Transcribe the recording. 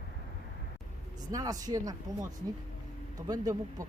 Znalazł się jednak pomocnik, to będę mógł.